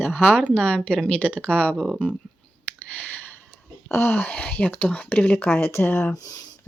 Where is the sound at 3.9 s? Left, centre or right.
Left.